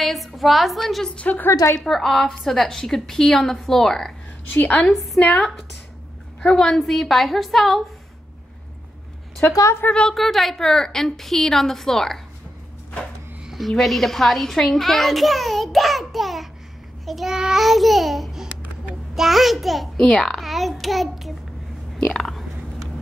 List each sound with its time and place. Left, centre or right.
0.0 s a child's voice: centre
1.0 s a woman's voice: left
1.9 s a child's voice: centre
6.4 s a child's voice: centre
9.4 s a woman's voice: left
10.1 s a woman's voice: centre
13.6 s a child's voice: centre
21.9 s burping: centre